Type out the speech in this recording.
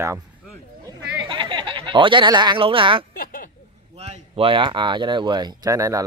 Ủa trái nãy là ăn luôn đó hả? Quê hả? À trái này quê. Trái nãy là.